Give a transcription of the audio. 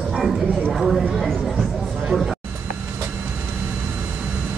Antes de la hora de salida. Por